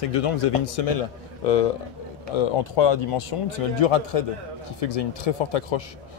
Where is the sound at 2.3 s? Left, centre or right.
Left.